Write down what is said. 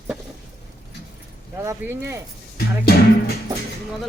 దాదాపు ఈయనే అరకిలో. ఇది మొదలు.